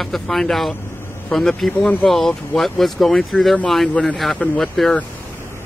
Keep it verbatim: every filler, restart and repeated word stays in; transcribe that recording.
Have to find out from the people involved what was going through their mind when it happened, what their